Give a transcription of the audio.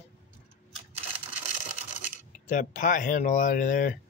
Get that pot handle out of there.